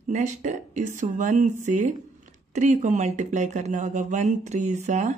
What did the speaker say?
Next इस 1 से 3 को मल्टीप्लाई करना होगा। 1 3 ज़ा।